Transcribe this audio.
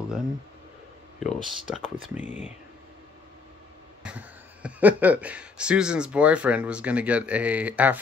Then you're stuck with me. Susan's boyfriend was going to get a